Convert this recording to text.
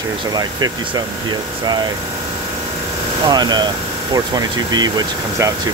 Are like 50 something PSI on 422B, which comes out to